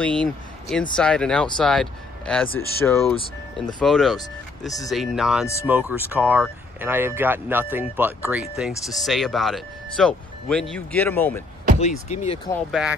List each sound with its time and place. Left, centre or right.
0.0 s speech: centre
12.1 s speech: left
12.5 s speech: centre